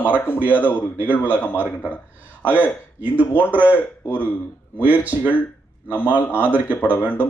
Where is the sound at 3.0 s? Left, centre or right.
Right.